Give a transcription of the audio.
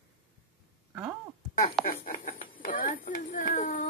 Oh. 나와주세요.